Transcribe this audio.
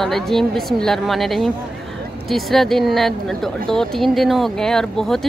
रजीम बिस्मिल्लाहिर्रहमानिर्रहीम। तीसरा दिन है, 2-3 दिन हो गए हैं और बहुत ही।